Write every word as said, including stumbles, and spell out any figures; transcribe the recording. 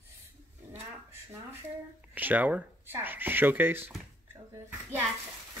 Not Smasher? Shower? Shower. Showcase? Showcase. Yeah.